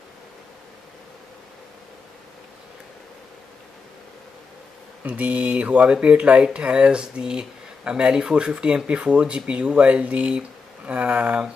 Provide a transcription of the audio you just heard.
The Huawei P8 Lite has the Mali 450 MP4 GPU, while the